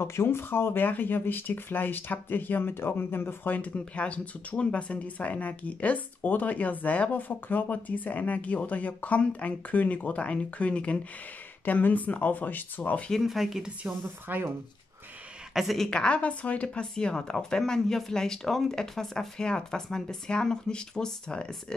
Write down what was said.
Jungfrau wäre hier wichtig. Vielleicht habt ihr hier mit irgendeinem befreundeten Pärchen zu tun, was in dieser Energie ist. Oder ihr selber verkörpert diese Energie oder hier kommt ein König oder eine Königin der Münzen auf euch zu. Auf jeden Fall geht es hier um Befreiung. Also egal, was heute passiert, auch wenn man hier vielleicht irgendetwas erfährt, was man bisher noch nicht wusste, es